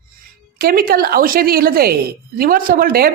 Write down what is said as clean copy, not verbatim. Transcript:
Chemical ಔಷಧಿ ಇಲ್ಲದೆ reversible.